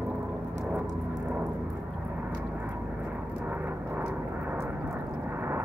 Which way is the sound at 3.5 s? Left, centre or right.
Right.